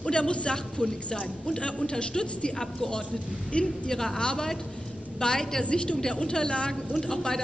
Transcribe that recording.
Und er muss sachkundig sein und er unterstützt die Abgeordneten in ihrer Arbeit bei der Sichtung der Unterlagen und auch bei der